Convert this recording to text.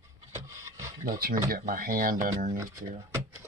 Lets me get my hand underneath there.